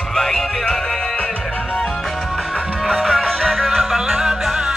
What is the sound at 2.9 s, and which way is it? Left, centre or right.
Music, left.